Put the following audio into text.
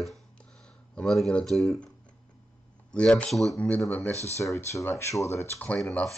I'm only going to do the absolute minimum necessary to make sure that it's clean enough.